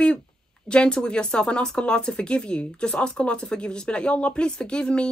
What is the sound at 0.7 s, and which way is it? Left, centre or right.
Speech, centre.